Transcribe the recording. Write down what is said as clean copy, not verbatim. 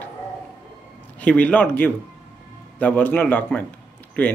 He will not give the original document to